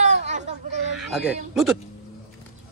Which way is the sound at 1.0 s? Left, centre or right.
Centre.